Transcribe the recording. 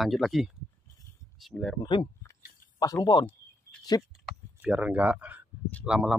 Lanjut lagi. Bismillahirrahmanirrahim. Pas rumpon. Sip. Biar enggak lama-lama.